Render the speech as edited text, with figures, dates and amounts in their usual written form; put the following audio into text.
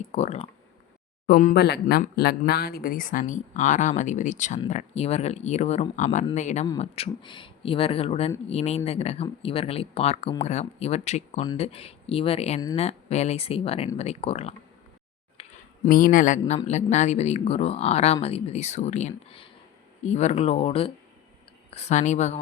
கூறலாம். கும்ப லக்னம், லக்னாதிபதி சனி, ஆறாம் அதிபதி சந்திரன். இவர்கள் இருவரும் அமர்ந்த இடம் மற்றும் இவர்களுடன் இணைந்த கிரகம், இவர்களை பார்க்கும் கிரகம், இவற்றை கொண்டு இவர் என்ன வேலை செய்வார் என்பதை கூறலாம். மீன லக்னம், லக்னாதிபதி குரு, ஆறாம் அதிபதி சூரியன். இவர்களோடு சனி பகவான்.